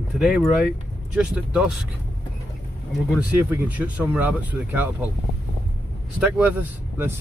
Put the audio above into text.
Today we're out just at dusk and we're going to see if we can shoot some rabbits with a catapult. Stick with us, let's